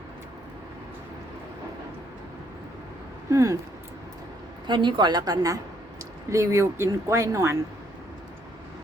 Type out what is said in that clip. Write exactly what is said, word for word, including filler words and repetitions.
อืม แค่นี้ก่อนแล้วกันนะ รีวิวกินกล้วยนวล